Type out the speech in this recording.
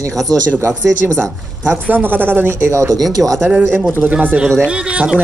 に活動している学生チームさん、たくさんの方々に笑顔と元気を与えられる演舞を届けますということで、昨年。